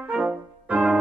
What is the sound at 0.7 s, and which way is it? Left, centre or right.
Keyboard, right.